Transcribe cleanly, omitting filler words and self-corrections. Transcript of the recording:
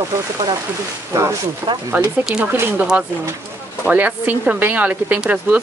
Pra você parar tudo junto, tá? Olha esse aqui, então, que lindo, rosinha. Olha assim também, olha, que tem pras duas.